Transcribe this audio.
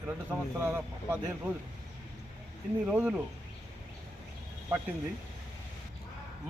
2 సంవత్సరాల 15 రోజులు, ఇన్ని రోజులు పట్టింది.